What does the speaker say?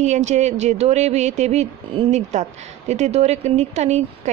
यांचे जे दोरे बी ते बी निघतात, ते दोरे निघताना.